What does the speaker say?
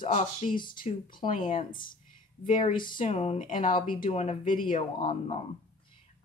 Off these two plants very soon, and I'll be doing a video on them.